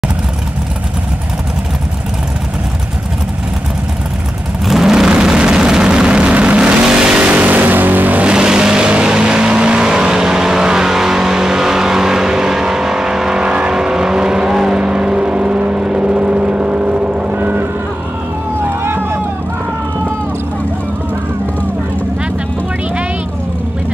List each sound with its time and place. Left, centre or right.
4.6 s vehicle: centre
7.2 s vehicle: right
8.3 s vehicle: centre
17.3 s vehicle: right
18.6 s vehicle: right